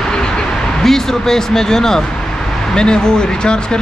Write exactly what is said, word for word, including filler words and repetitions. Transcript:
बीस रुपये इसमें जो है ना मैंने वो रिचार्ज कर।